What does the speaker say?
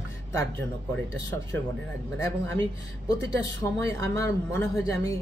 তার জন্য করে, এটা সবসময় মনে রাখবেন। এবং আমি প্রতিটা সময় আমার মনে হয় যে আমি